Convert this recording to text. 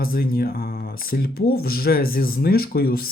Магазині Сільпо вже зі знижкою.